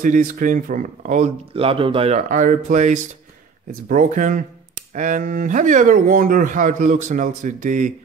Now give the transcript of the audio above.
LCD screen from an old laptop that I replaced. It's broken. And have you ever wondered how it looks on LCD?